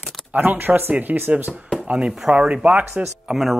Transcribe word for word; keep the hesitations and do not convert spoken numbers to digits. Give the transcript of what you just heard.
I don't trust the adhesives on the priority boxes. I'm gonna